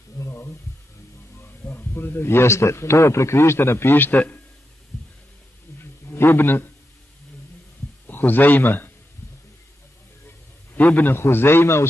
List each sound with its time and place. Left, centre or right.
0.2 s a sound: left
1.7 s a man's voice: left
6.1 s a man's voice: left
8.1 s a man's voice: left
10.8 s a man's voice: left